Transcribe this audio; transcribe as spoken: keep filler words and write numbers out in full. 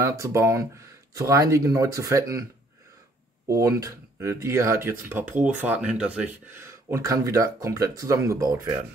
Zu bauen, zu reinigen, neu zu fetten, und die hier hat jetzt ein paar Probefahrten hinter sich und kann wieder komplett zusammengebaut werden.